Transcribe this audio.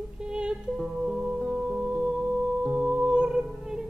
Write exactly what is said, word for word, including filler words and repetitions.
Che dorme.